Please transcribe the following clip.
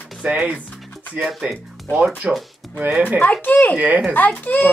6, 7, 8, 9, Aquí, 10, aquí.